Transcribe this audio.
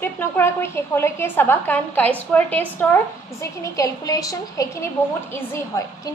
Skip নকৰাকৈ শেষলৈকে চাবা, কাৰণ কাই স্কুৱাৰ টেষ্টৰ যিখিনি কেলকুলেশ্যন সেইখিনি বহুত ইজি হয়।